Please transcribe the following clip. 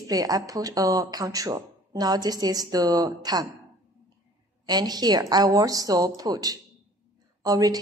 I put a control. Now this is the time. And here I also put a.